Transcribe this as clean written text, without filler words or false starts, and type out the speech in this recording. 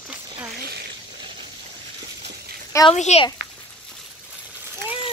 Over here.